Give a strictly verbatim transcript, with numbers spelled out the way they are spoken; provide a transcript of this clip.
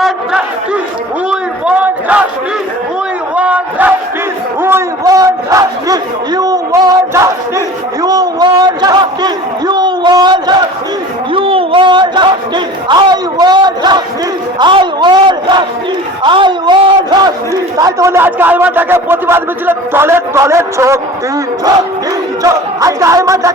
Justice! We want justice! We want justice! We want justice! You want justice! You want justice! You want justice! You want justice! I want justice! I want justice! I want justice! I want justice! তাই তো বলে আজকে আইমানটাকে প্রতিবাদ মিছিলে দলে দলে যোগ দিন, যোগ দিন, যোগ। আজকে আইমানটাকে।